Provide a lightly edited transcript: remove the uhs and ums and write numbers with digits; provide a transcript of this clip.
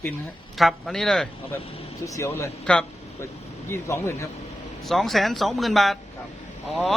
ปินฮะ ครับอันนี้เลย เอาแบบเสียวๆเลย ครับ เปิด22,000ครับ 220,000 บาท ครับ อ๋อ